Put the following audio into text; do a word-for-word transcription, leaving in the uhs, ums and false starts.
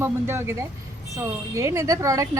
ಮುಂದೆ ಹೋಗಿದೆ. ಸೊ ಏನಿದೆ ಪ್ರಾಡಕ್ಟ್.